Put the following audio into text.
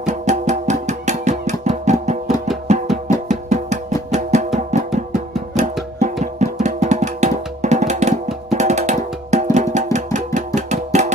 (no speech)